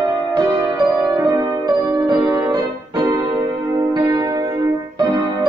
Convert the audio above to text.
(no speech)